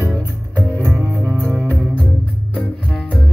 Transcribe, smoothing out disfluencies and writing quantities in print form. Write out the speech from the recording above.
(no speech)